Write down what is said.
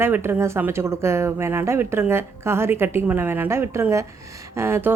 விட்டுருங்க, சமைச்சு கொடுக்க வேணாண்டா விட்டுருங்க, காய்கறி கட்டிங் பண்ண வேணாண்டா விட்டுருங்க.